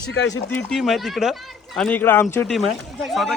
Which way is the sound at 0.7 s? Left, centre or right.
Centre.